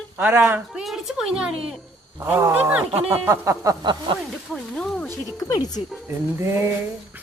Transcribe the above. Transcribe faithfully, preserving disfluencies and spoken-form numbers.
ആരാ? പേടിച്ചു പോയി ഞാന്. എന്താ കാണിക്കണേ? ഓ എന്റെ പൊന്നോ, ശരിക്കും പേടിച്ച്. എന്തേ?